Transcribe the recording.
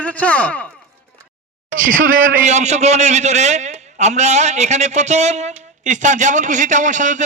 এসেছো? শিশুদের এই অংশগ্রহণের ভিতরে আমরা এখানে প্রথম স্থান যেমন খুশি তেমন সাজাতে।